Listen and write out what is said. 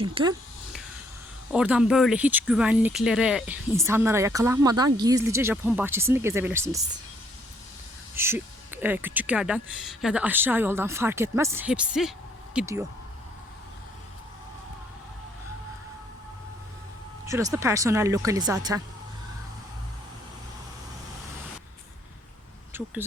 Çünkü. Oradan böyle hiç güvenliklere, insanlara yakalanmadan gizlice Japon bahçesini gezebilirsiniz. Şu küçük yerden ya da aşağı yoldan fark etmez. Hepsi gidiyor. Şurası da personel lokali zaten. Çok güzel.